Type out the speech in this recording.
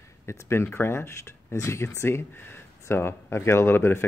It's been crashed, as you can see. So I've got a little bit of